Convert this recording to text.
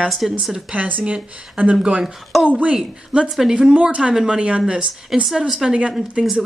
It instead of passing it and then going, oh wait, let's spend even more time and money on this instead of spending it on things that